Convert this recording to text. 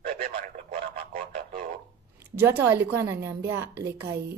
Dem anaweza kuwa na makosa, so Juu hata walikuwa wananiambia like I